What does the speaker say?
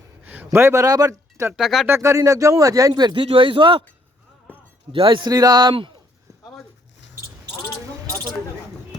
ભાઈ, બરાબર ટકાટક કરી નાખજો. હું હજી આઈને ફેરથી જોઈશ હો. જય શ્રી રામ.